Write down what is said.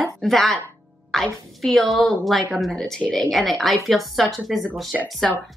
That I feel like I'm meditating and I feel such a physical shift. So